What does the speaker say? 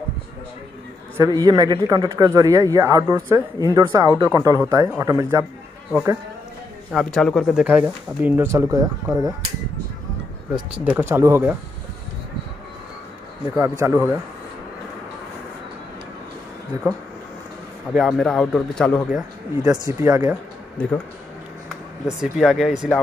सिर्फ ये magnetic control के जरिए ये आउटडोर से इंडोर से आउटडोर कंट्रोल होता है ऑटोमेटिक। जब ओके अभी चालू करके दिखाएगा, अभी इंडोर चालू करेगा, बस देखो चालू हो गया, देखो अभी चालू हो गया, देखो अभी आप मेरा आउटडोर भी चालू हो गया, इधर सीपी आ गया, देखो इधर सीपी आ गया, इसीलिए।